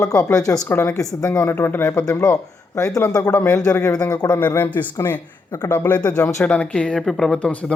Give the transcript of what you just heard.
Apply చేసుకోవడానికి సిద్ధంగా ఉన్నటువంటి నేపథ్యంలో రైతులంతా కూడా మేలు జరిగే విధంగా కూడా నిర్ణయం తీసుకుని యొక్క డబ్బులు అయితే జమ చేయడానికి ఏపీ ప్రభుత్వం సిద్ధం.